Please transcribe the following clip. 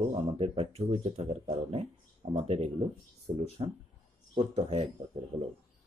আমাদের পাঠ্য বইতে থাকার কারণে আমাদের এগুলো সলিউশন করতে হয় একবার করে হলেও।